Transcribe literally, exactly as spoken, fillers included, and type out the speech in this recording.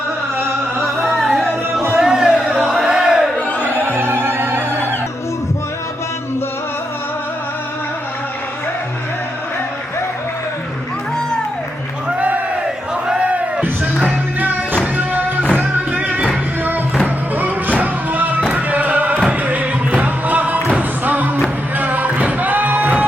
Urfa'ya ben de. Güzeller geçiyor, sevdiğim yok. Şalvar giyeyim, yallah.